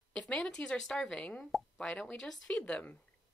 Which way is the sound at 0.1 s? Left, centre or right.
Centre.